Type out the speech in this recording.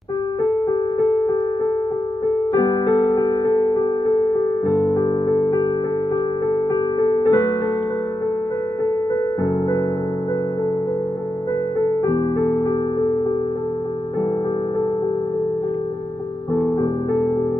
(no speech)